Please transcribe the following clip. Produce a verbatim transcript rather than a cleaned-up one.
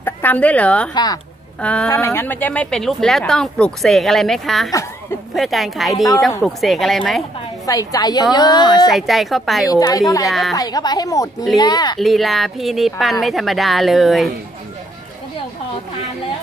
ตำด้วยเหรอ ค่ะ ถ้าไม่งั้นมันจะไม่เป็นรูป แล้วต้องปลุกเสกอะไรไหมคะ เพื่อการขายดีต้องปลุกเสกอะไรไหม ใส่ใจเยอะๆ ใส่ใจเข้าไปโอ้ลีลา ใส่เข้าไปให้หมด ลีลีลาพี่นี่ปั้นไม่ธรรมดาเลย เดี๋ยวพอทานแล้ว